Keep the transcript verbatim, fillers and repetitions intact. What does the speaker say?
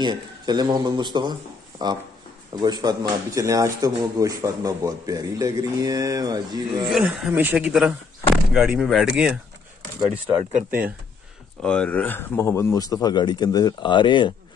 हैं। चले मोहम्मद मुस्तफ़ा, आप गोश फातिमा आप भी चलें। आज तो वो गोश फातिमा बहुत प्यारी लग रही हैं। वाजी हमेशा की तरह गाड़ी में बैठ गए हैं, गाड़ी स्टार्ट करते हैं और मोहम्मद मुस्तफ़ा गाड़ी के अंदर आ रहे हैं।